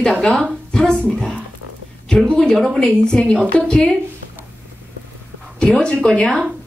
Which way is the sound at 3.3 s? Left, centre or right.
Centre.